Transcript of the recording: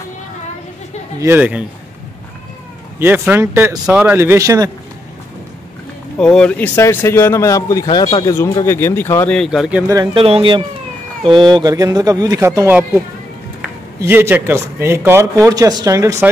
ये देखें जी, ये फ्रंट सारा एलिवेशन है। और इस साइड से जो है ना, मैं आपको दिखाया था कि जूम करके गेंद दिखा रहे हैं। घर के अंदर एंटर होंगे हम तो घर के अंदर का व्यू दिखाता हूँ आपको। ये चेक कर सकते हैं, ये कार पोर्च है, स्टैंडर्ड साइज।